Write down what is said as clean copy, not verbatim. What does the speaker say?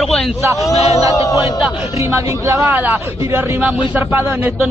Vergüenza, me date cuenta, rima bien clavada, tiro rima muy zarpado en esto.